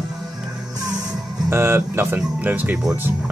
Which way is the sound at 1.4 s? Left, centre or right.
Right.